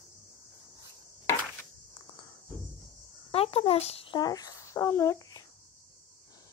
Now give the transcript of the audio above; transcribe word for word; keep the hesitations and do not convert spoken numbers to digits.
Arkadaşlar sonuç.